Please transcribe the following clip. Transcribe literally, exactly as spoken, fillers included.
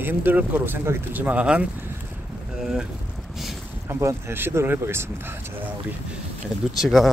힘들 거로 생각이 들지만 에, 한번 시도를 해보겠습니다. 자, 우리 누치가.